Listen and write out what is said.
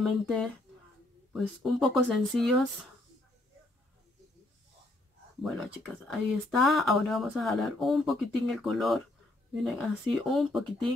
Pues un poco sencillos. Bueno, chicas, ahí está. Ahora vamos a jalar un poquitín el color. Miren, así un poquitín.